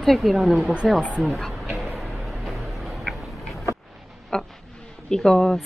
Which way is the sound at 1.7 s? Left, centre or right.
Centre.